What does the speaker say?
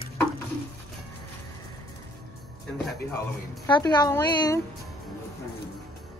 And happy Halloween. Happy Halloween.